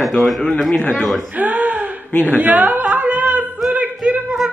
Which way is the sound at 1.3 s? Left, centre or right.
Right.